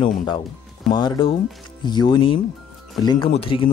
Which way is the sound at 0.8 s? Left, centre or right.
Centre.